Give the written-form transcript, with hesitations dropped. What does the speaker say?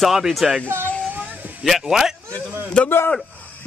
Zombie tag. Yeah, what? The moon. The moon!